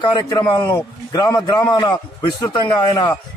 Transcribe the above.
కార్యక్రమాలను గ్రామ గ్రామాన విస్తృతంగా ఆయన